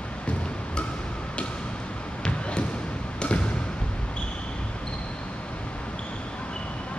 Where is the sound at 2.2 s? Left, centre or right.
Left.